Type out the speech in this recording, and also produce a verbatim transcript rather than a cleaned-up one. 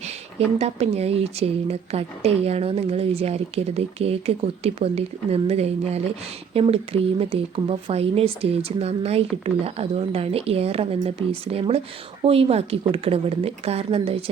എന്താപ്പം ഞാൻ ഈ ചെയ്യണ, കട്ട് ചെയ്യാണോ നിങ്ങൾ വിചാരിക്കരുത്. കേക്ക് കൊത്തിപ്പൊന്തി നിന്ന് കഴിഞ്ഞാൽ നമ്മൾ ക്രീം തേക്കുമ്പോൾ ഫൈനൽ സ്റ്റേജ് നന്നായി കിട്ടില്ല. അതുകൊണ്ടാണ് ഏറെ വന്ന പീസിനെ നമ്മൾ ഒഴിവാക്കി കൊടുക്കണം ഇവിടുന്ന്. കാരണം എന്താ വെച്ചാൽ.